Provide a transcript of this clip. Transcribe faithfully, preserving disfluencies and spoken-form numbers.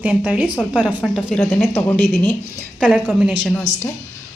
ಅಂತ ಹೇಳಿ ಸ್ವಲ್ಪ rough and tough ಇರೋದನ್ನೇ ತೊಗೊಂಡಿದ್ದೀನಿ. ಕಲರ್ ಕಾಂಬಿನೇಷನು ಅಷ್ಟೇ.